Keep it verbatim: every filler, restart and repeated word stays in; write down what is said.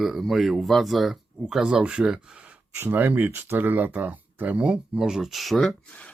Mojej uwadze. Ukazał się przynajmniej cztery lata temu, może trzy.